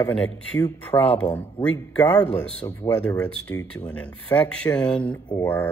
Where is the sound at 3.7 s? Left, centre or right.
Centre.